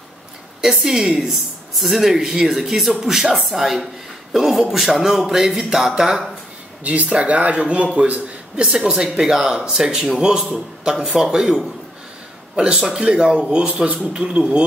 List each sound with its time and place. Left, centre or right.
0.6 s speech: centre
6.8 s a man's voice: right